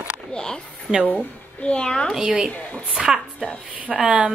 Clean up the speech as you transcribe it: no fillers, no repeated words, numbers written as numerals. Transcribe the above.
Yes. No. Yeah. You eat hot stuff.